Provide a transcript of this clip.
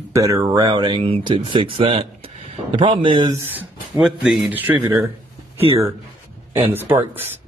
Better routing to fix that. The problem is with the distributor here and the sparks.